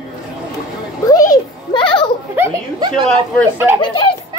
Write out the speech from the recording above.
Please, move! Will you chill out for a second?